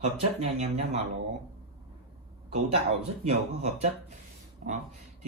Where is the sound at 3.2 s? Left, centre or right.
Centre.